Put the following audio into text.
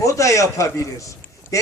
O da yapabilir.